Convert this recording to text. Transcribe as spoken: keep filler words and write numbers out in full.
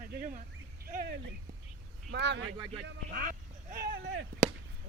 দেখে মার। মার।